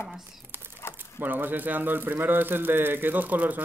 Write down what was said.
Más. Bueno, vamos enseñando. El primero es el de... ¿Qué dos colores son?